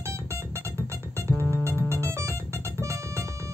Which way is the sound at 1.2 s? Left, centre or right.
Right.